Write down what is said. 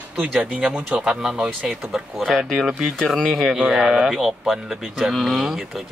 Itu jadinya muncul karena noise-nya itu berkurang. Jadi lebih jernih ya, Ko ya. Lebih open, lebih jernih gitu.